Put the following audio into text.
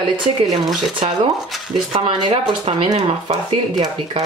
La leche que le hemos echado, de esta manera pues también es más fácil de aplicar.